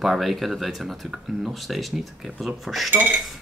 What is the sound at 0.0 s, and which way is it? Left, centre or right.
Speech, centre.